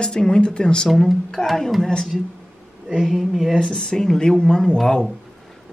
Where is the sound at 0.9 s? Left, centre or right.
Centre.